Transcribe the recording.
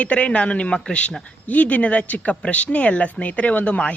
ಸ್ನೇಹಿತರೆ, ನಾನು ನಿಮ್ಮ ಕೃಷ್ಣ. ಈ ದಿನದ ಚಿಕ್ಕ ಪ್ರಶ್ನೆಯಲ್ಲ ಸ್ನೇಹಿತರೆ, ಒಂದು ಮಾಹಿತಿ.